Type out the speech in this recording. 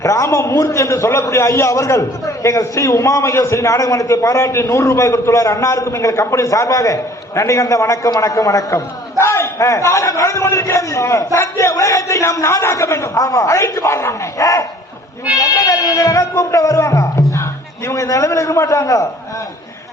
ராமமூர்த்தி என்று சொல்லக்கூடிய ஐயா அவர்கள் எங்கள் ஸ்ரீ உமாமகேஸ்வரி நாடகமன்றத்தை பாராட்டி 100 ரூபாய் கொடுத்துள்ளார். அன்னாருக்கும் எங்கள் கம்பெனி சார்பாக நன்றி கந்த வணக்கம் வணக்கம் வணக்கம். காலம் நடந்து கொண்டிருக்கிறது. சத்திய உலகத்தை நாம் நாடாக்க வேண்டும். ஆமா. அழைத்து பாடுறாங்க. இவங்க எந்த நிலைமையில கூப்பிட்ட வருவாங்க. இவங்க இந்த நிலைமையில இருக்க மாட்டாங்க.